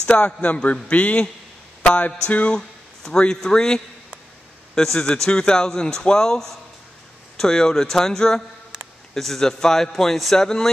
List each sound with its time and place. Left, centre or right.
0.0 s a man's voice: left
1.8 s mantra: left
2.2 s a man's voice: left